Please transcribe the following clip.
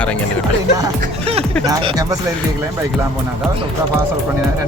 நாங்கள் கேம்பஸில் இருக்கலாம், பைக்கெலாம் போனாடா டாக்டராக பாஸ் அவுட் பண்ணினா.